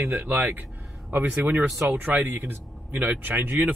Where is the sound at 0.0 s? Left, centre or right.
Right.